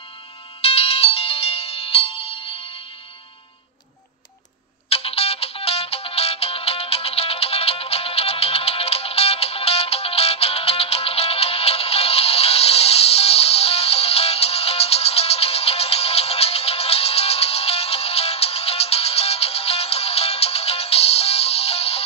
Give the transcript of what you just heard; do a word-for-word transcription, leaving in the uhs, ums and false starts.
(no speech)